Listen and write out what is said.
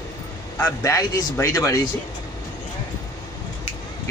ఆ బ్యాగ్ తీసి బయట పడేసి.